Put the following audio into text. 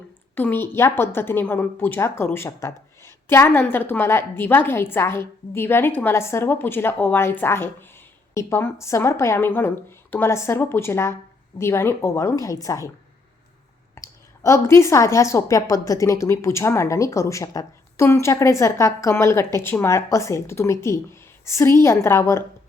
तुम्ही या पद्धतीने म्हणून पूजा करू शकतात. त्यानंतर तुम्हाला दिवा घ्यायचा आहे. दिव्याने तुम्हाला सर्व पूजेला ओवाळायचं आहे. दीपम समर्पयामी म्हणून तुम्हाला सर्व पूजेला दिव्याने ओवाळून घ्यायचं आहे. अगदी साध्या सोप्या पद्धतीने तुम्ही पूजा मांडणी करू शकतात. तुमच्याकडे जर का कमलगट्ट्याची माळ असेल तर तुम्ही ती श्रीयंत्रावर.